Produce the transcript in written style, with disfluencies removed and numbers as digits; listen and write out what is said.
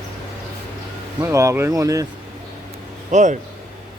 ไม่ออกเลยงวดนี้ เฮ้ย